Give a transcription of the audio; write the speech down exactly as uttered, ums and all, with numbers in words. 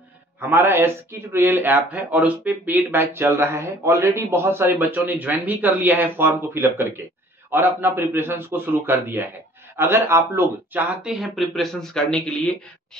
हमारा एस के tutorial app है और उस पर पेड बैच चल रहा है। ऑलरेडी बहुत सारे बच्चों ने ज्वाइन भी कर लिया है फॉर्म को फिलअप करके और अपना प्रिपरेशंस को शुरू कर दिया है। अगर आप लोग चाहते हैं प्रिपरेशंस करने के लिए।